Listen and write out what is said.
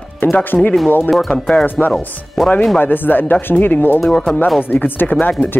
Induction heating will only work on ferrous metals. What I mean by this is that induction heating will only work on metals that you could stick a magnet to.